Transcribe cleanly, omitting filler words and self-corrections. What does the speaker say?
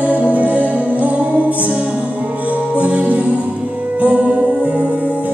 A little lonesome when you're old.